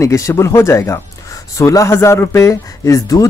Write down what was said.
Negotiable हो जाएगा। 16,000 रुपये इस दूध।